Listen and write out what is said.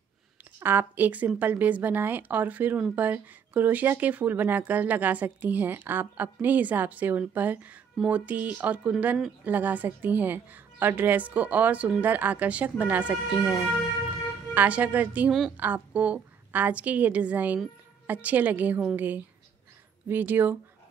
आप एक simple base बनाएं और फिर उन पर क्रोशिया के फूल बनाकर लगा सकती हैं। आप अपने हिसाब से उन पर मोती और कुंदन लगा सकती हैं और ड्रेस को और सुंदर आकर्षक बना सकती हैं। आशा करती हूँ आपको आज के ये डिज़ाइन अच्छे लगे होंगे। वीडियो।